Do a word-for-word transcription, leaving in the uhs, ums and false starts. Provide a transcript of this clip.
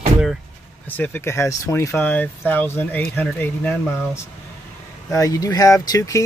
Pacifica has twenty-five thousand eight hundred eighty-nine miles. Uh, you do have two keys.